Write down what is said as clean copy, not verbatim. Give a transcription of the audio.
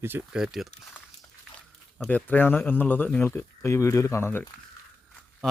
കയറ്റിയത്. അത് എത്രയാണ് എന്നുള്ളത് നിങ്ങൾക്ക് ഈ വീഡിയോയിൽ കാണാൻ കഴിയും.